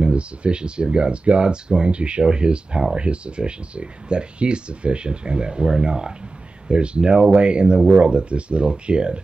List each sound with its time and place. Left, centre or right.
0.0 s speech: right